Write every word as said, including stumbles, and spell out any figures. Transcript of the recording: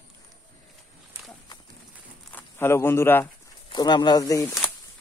Hello বন্ধুরা, তোমরা আপনাদের।